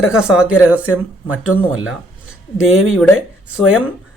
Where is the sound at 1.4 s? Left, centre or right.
Left.